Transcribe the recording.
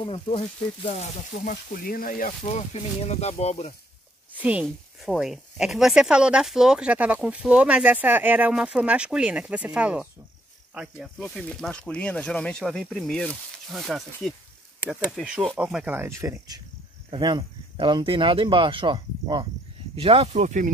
Comentou a respeito da flor masculina e a flor feminina da abóbora. Sim, foi. É que você falou da flor, que já estava com flor, mas essa era uma flor masculina que você falou. Aqui, a flor masculina, geralmente ela vem primeiro. Deixa eu arrancar essa aqui, que até fechou. Olha como é que ela é diferente. Tá vendo? Ela não tem nada embaixo, ó. Ó. Já a flor feminina